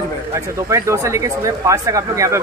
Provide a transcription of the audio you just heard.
अच्छा, दोपहर 2 से लेकर सुबह 5 तक आप लोग यहाँ पे।